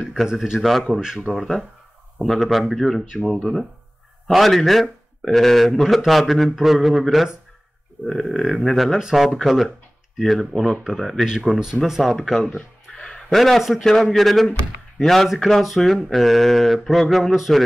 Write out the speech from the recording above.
Gazeteci daha konuşuldu orada. Onları da ben biliyorum kim olduğunu. Haliyle Murat abinin programı biraz ne derler, sabıkalı diyelim o noktada. Reji konusunda sabıkalıdır. Velhasıl kelam gelelim Niyazi Kıransoy'un programında söyledi.